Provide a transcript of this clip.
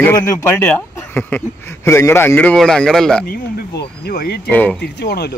ഇതെങ്ങടാ അങ്ങോട്ട് പോണ? അങ്ങടല്ല, നീ മുമ്പിൽ പോ, നീ വഴി തിരിച്ചു പോണല്ലോ.